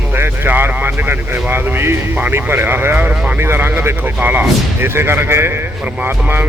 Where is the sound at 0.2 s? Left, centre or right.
Right.